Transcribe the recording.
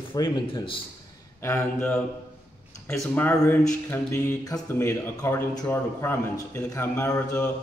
Free maintenance, and its measure range can be customized according to our requirement. It can measure the